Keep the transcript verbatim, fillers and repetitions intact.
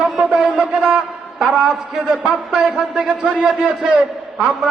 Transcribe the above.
সম্প্রদায়ের লোকেরা তারা আজকে যে বার্তা এখান থেকে ছড়িয়ে দিয়েছে, আমরা।